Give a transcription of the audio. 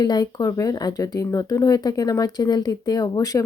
Like করবেন, আর যদি নতুন হয়ে থাকেন আমার চ্যানেলটিতে অবশ্যই।